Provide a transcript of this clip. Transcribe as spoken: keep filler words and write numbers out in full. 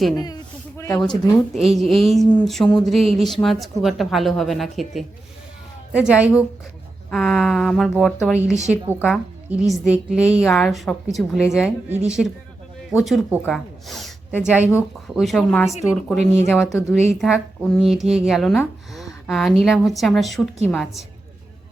চেনে। তা বলছে ধুর, এই এই সমুদ্রে ইলিশ মাছ খুব একটা ভালো হবে না খেতে। তা যাই হোক, আমার বর তো আবার ইলিশের পোকা, ইলিশ দেখলেই আর সব কিছু ভুলে যায়, ইলিশের প্রচুর পোকা। তা যাই হোক, ওই সব মাছ স্টোর করে নিয়ে যাওয়া তো দূরেই থাক, ও নিয়ে টিয়ে গেল না। নিলাম হচ্ছে আমরা শুটকি মাছ।